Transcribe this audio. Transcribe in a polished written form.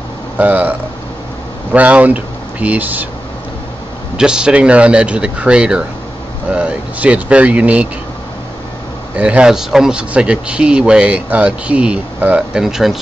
ground piece just sitting there on the edge of the crater. You can see it's very unique. It has almost looks like a key entrance.